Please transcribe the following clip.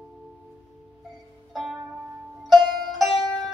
(no speech)